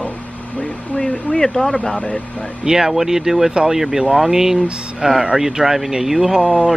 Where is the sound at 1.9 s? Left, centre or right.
Left.